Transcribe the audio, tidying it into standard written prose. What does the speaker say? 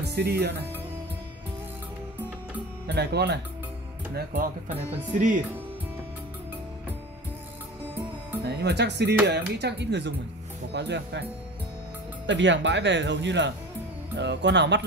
CD này. Đây này các bác này. Đấy, có cái phần này phần CD. Đấy, nhưng mà chắc CD là em nghĩ chắc ít người dùng rồi, bỏ qua cho em cái này. Tại vì hàng bãi về hầu như là con nào mắt.